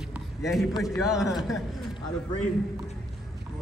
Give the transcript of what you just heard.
Yeah, he pushed you out. Out of frame.